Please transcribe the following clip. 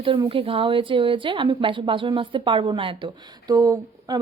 তোর মুখে ঘা হয়েছে হয়েছে, আমি বাসন মাজতে পারবো না এত। তো।